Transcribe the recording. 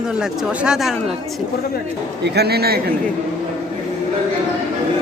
সুন্দর লাগছে, অসাধারণ লাগছে। এখানে না এখানে।